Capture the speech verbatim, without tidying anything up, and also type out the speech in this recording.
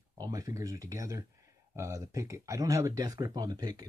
All my fingers are together. Uh, the pick, I don't have a death grip on the pick.